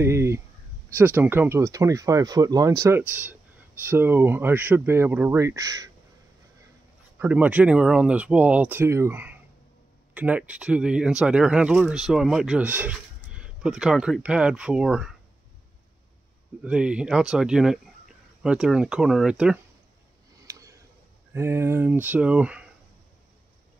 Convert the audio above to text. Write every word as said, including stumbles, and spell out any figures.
The system comes with twenty-five foot line sets, so I should be able to reach pretty much anywhere on this wall to connect to the inside air handler. So I might just put the concrete pad for the outside unit right there in the corner right there. And so